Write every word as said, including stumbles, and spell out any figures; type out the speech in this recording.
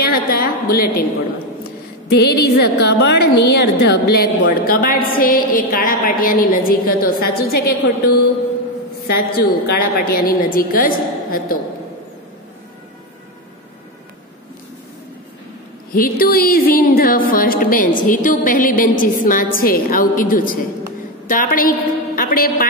ક્યાં હતા? બુલેટિન બોર્ડમાં. There is a cupboard near the blackboard. કબાટ છે એ કાળા પાટિયાની નજીક હતો. સાચું છે કે ખોટું? સાચું, કાળા પાટિયાની નજીક જ હતો. Hitu is in the first bench. Hitu પહેલી બેન્ચીસમાં છે, આવું કીધું છે. તો આપણે આપણે.